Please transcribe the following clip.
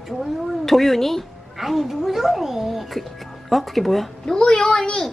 도윤이. 도윤이? 아니, 노윤이. 그게 뭐야? 노윤이.